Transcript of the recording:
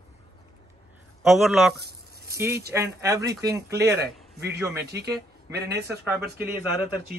Overlock, each and everything clear है video में, ठीक है। मेरे नए सब्सक्राइबर्स के लिए ज्यादातर चीजें।